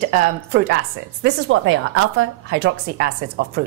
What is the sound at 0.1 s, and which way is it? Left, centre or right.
A woman's voice, right.